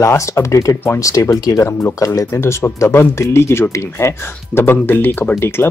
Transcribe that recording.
Last updated points table की अगर हम लोग कर लेते हैं तो इस वक्त दबंग दिल्ली की जो टीम है, दबंग दिल्ली कबड्डी क्लब,